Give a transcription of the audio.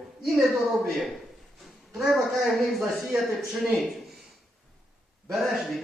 І не доробив. Треба, каже, в них засіяти пшеницю. Береш.